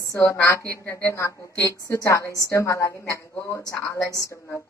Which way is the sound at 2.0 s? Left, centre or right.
Left.